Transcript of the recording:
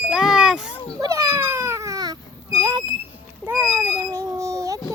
Клас! Ура! Як добре мені, як.